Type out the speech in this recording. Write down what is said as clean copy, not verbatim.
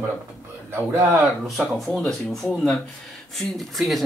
Para laburar, lo sacan fundas y infundan. Fíjense.